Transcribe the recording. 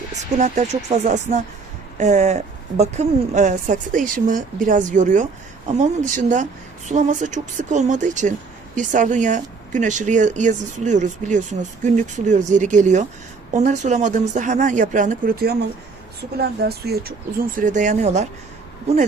Sukulentler çok fazla aslında bakım, saksı değişimi biraz yoruyor. Ama onun dışında sulaması çok sık olmadığı için bir sardunya gün aşırı yazın suluyoruz biliyorsunuz. Günlük suluyoruz, yeri geliyor. Onları sulamadığımızda hemen yaprağını kurutuyor ama sukulentler suya çok uzun süre dayanıyorlar. Bu